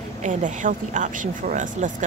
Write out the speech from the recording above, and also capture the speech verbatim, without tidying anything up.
and a healthy option for us. Let's go.